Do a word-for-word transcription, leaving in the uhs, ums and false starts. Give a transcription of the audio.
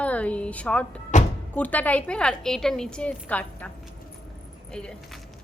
ওই শর্ট কুর্তা টাইপের, আর এইটার নিচে স্কার্টটা, এই যে।